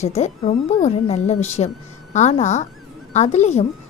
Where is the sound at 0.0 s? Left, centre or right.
Left.